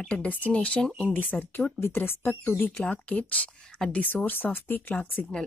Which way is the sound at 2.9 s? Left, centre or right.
Left.